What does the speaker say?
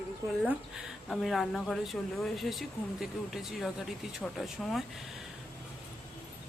শুরু করলাম। আমি রান্নাঘরে চলেও এসেছি। ঘুম থেকে উঠেছি যথারীতি 6টার সময়।